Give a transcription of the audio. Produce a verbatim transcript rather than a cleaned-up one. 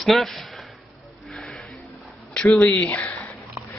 Snuff. Truly.